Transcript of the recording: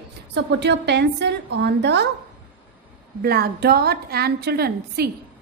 So put your pencil on the black dot and children, see.